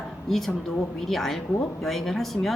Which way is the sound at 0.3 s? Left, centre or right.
Centre.